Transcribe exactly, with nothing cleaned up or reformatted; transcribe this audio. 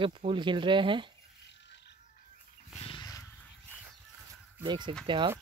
फूल खिल रहे हैं, देख सकते हैं आप।